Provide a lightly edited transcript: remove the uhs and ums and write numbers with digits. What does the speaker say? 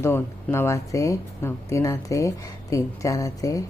2, नवाचे 9, तीनाचे 3, चाराचे.